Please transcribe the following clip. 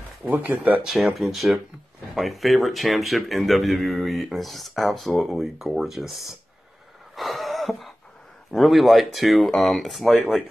Look at that championship. My favorite championship in WWE, and it's just absolutely gorgeous. Really light too. It's light, like